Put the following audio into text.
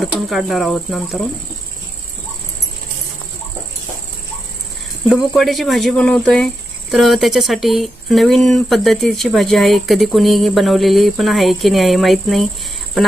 परतून काढणार आहोत. नंतर डुबुकवड्याची भाजी बनवतोय, तर त्याच्यासाठी नवीन पद्धतीची भाजी आहे. कधी कोणी बनवलेली पण आहे की नाही आहे माहीत नाही, पण.